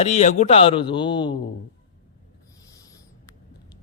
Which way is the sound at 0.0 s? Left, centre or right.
Left.